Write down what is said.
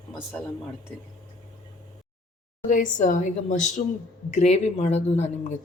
ಮಸಾಲ ಮಾಡ್ತೀನಿ. ಗೈಸ್, ಈಗ mushroom gravy ಮಾಡೋದು ನಾನು ನಿಮಗೆ.